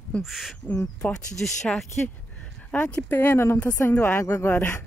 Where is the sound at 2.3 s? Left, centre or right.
Centre.